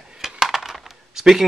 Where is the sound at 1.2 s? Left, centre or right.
Centre.